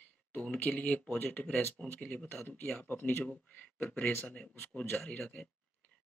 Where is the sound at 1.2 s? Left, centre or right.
Left.